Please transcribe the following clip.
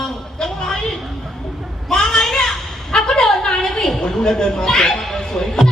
ยังไง มาไงเนี่ย เอาก็เดินมาเลยสิ โอ้ยรู้แล้วเดินมาสวยมากเลยสวย